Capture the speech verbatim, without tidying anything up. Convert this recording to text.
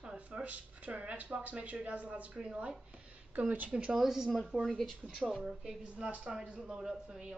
Alright, first, turn your Xbox, make sure Dazzle has a green light. Go and get your controller. This is much important to get your controller, okay? Because the last time it doesn't load up for me.